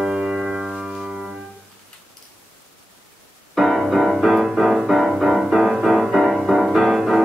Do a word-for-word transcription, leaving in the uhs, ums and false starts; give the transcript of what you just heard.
(no speech)